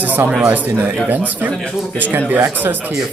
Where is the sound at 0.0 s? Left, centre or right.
Right.